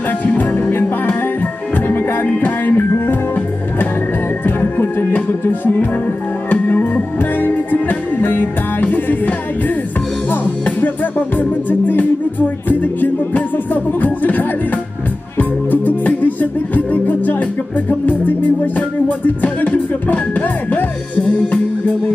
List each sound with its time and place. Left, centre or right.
0.2 s music: left
4.5 s music: left
10.8 s music: left